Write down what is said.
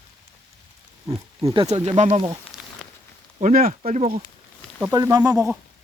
응, 응, 됐어. 이제 맘마 먹어. 올매야, 빨리 먹어. 어, 빨리 맘마 먹어.